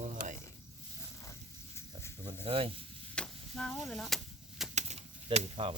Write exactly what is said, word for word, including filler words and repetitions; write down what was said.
ย ทุกคนเอ้ย เมาเลยเนาะ ได้สิข้าว